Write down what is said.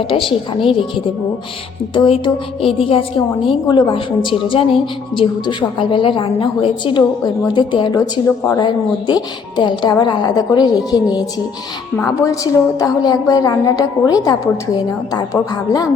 সেখানেই রেখে দেবো। তো এই তো এইদিকে আজকে অনেকগুলো বাসন ছিল জানেন, যেহেতু সকালবেলা রান্না হয়েছিল, ওর মধ্যে তেলও ছিল কড়াইয়ের মধ্যে, তেলটা আবার আলাদা করে রেখে নিয়েছি। মা বলছিল তাহলে একবার রান্নাটা করে তারপর ধুয়ে নাও। তারপর ভাবলাম।